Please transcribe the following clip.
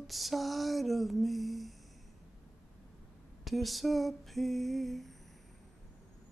Outside of me disappear.